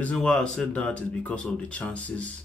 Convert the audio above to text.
The reason why I said that is because of the chances.